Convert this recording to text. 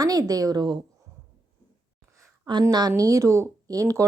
ನಾನೇ ದೇವರು. ಅನ್ನ ನೀರು ಏನು.